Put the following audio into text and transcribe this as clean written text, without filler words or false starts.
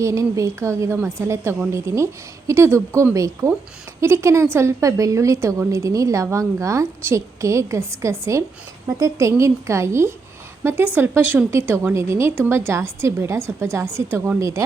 ಏನೇನು ಬೇಕಾಗಿರೋ ಮಸಾಲೆ ತೊಗೊಂಡಿದ್ದೀನಿ. ಇದು ರುಬ್ಕೊಬೇಕು. ಇದಕ್ಕೆ ನಾನು ಸ್ವಲ್ಪ ಬೆಳ್ಳುಳ್ಳಿ ತೊಗೊಂಡಿದ್ದೀನಿ, ಲವಂಗ, ಚಕ್ಕೆ, ಗಸಗಸೆ ಮತ್ತು ತೆಂಗಿನಕಾಯಿ ಮತ್ತು ಸ್ವಲ್ಪ ಶುಂಠಿ ತೊಗೊಂಡಿದ್ದೀನಿ. ತುಂಬ ಜಾಸ್ತಿ ಬೇಡ, ಸ್ವಲ್ಪ ಜಾಸ್ತಿ ತೊಗೊಂಡಿದ್ದೆ.